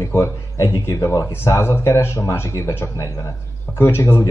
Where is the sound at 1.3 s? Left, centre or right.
Left.